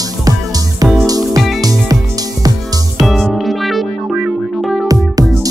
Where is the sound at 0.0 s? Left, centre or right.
Right.